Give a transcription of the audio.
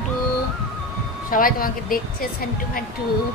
সবাই তোমাকে দেখছে, সেন্টু ফান্টু।